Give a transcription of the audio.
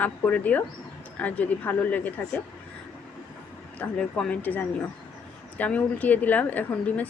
মাফ করে দিও, আর যদি ভালো লেগে থাকে তাহলে কমেন্টে জানিও। তো আমি উল্টিয়ে দিলাম। এখন ডিমের।